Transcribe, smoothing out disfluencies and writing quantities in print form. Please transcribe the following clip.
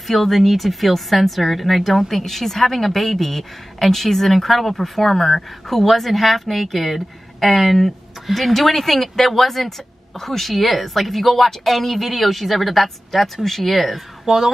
Feel the need to feel censored, and I don't think she's having a baby, and she's an incredible performer who wasn't half naked and didn't do anything that wasn't who she is. Like, if you go watch any video she's ever done, that's who she is. Well, the